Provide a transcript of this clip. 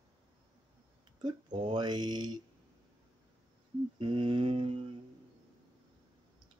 Good boy.